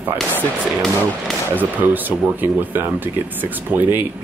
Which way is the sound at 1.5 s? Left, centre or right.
Right.